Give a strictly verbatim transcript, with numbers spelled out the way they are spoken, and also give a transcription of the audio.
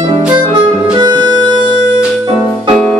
(no speech)